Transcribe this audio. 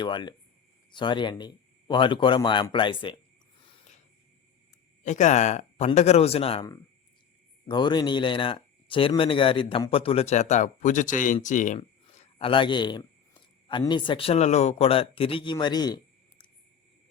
వాళ్ళు. సారీ అండి, వారు కూడా మా ఎంప్లాయీసే. ఇక పండగ రోజున గౌరవనీయులైన చైర్మన్ గారి దంపతుల చేత పూజ చేయించి, అలాగే అన్ని సెక్షన్లలో కూడా తిరిగి మరీ.